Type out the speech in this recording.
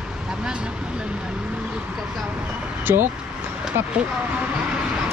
ตามนั้นเนาะมันเหมือนเก่าๆ โจ๊กปะปุ๊